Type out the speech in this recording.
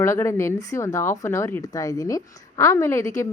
ಒಳಗಡೆ ನೆನೆಸಿ ಒಂದು half an hour ಇಡ್ತಾ ಇದ್ದೀನಿ. ಆಮೇಲೆ ಇದಕ್ಕೆ.